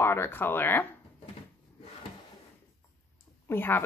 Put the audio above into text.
Watercolor. We have